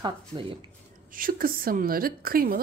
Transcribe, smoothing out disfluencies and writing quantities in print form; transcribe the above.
Katlayıp şu kısımları kıymalı.